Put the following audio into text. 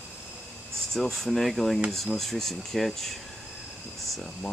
Still finagling his most recent catch. This